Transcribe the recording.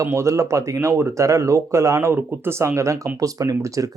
முதல்ல பார்த்தீங்கன்னா ஒரு தர லோக்கலான ஒரு குத்து சாங்கை தான் கம்போஸ் பண்ணி முடிச்சிருக்கு.